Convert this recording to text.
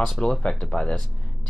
Hospital affected by this.